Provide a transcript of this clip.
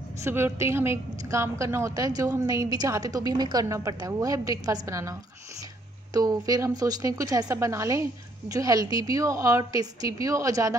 सुबह उठते ही हमें एक काम करना होता है जो हम नहीं भी चाहते तो भी हमें करना पड़ता है, वो है ब्रेकफास्ट बनाना। तो फिर हम सोचते हैं कुछ ऐसा बना लें जो हेल्दी भी हो और टेस्टी भी हो और ज़्यादा।